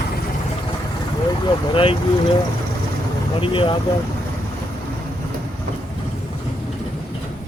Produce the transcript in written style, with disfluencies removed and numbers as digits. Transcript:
જોઈ લો, ભરાઈ ગયું છે. મળીએ આગળ.